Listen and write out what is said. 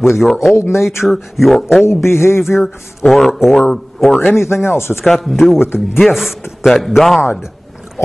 With your old nature, your old behavior, or anything else. It's got to do with the gift that God